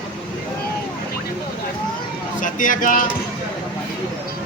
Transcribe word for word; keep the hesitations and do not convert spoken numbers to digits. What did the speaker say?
சத்யாக்கா.